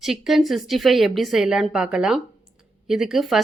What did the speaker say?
Chicken 65 எப்படி செய்யலான்னு பார்க்கலாம். இதுக்கு.